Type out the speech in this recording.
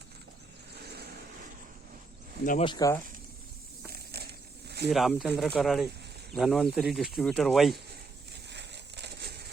नमस्कार, मी रामचंद्र कराळे, धन्वंतरी डिस्ट्रीब्युटर, वाई.